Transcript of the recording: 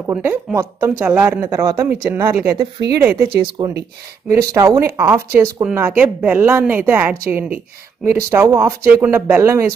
అనుకుంటే మొత్తం చల్లారిన తర్వాత మీ చిన్నారులకి అయితే ఫీడ్ అయితే చేసుకోండి. మీరు స్టవ్ని ఆఫ్ చేసుకున్నాకే బెల్లాన్ని అయితే యాడ్ చేయండి. మీరు స్టవ్ ఆఫ్ చేయకుండా బెల్లం.